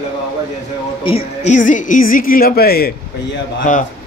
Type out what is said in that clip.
लगा होगा जैसे ऑटो में। इजी क्लिप है ये। पहिया बाहर। हाँ।